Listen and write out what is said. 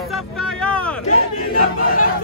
सबका यार।